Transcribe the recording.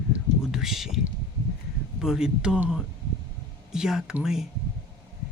у душі. Бо від того, як ми